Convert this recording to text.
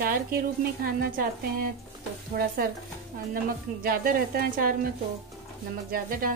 अचार के रूप में खाना चाहते हैं तो थोड़ा सा नमक ज़्यादा रहता है अचार में, तो नमक ज़्यादा डाल।